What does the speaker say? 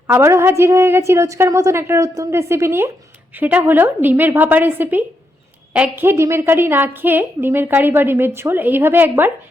আবারও হাজির হয়ে গেছি রোজকার মতন একটা নতুন রেসিপি নিয়ে। সেটা হলো ডিমের ভাপা রেসিপি। একঘেয়ে ডিমের কারি না খেয়ে ডিমের কারি বা ডিমের ঝোল এইভাবে একবার